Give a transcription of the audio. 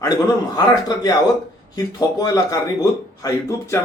आणि म्हणून महाराष्ट्रातली आवक ही थोपवायला कारणीभूत हा युट्यूब चॅनल.